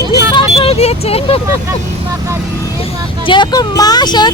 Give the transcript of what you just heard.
করে দিয়েছে, যেরকম মা।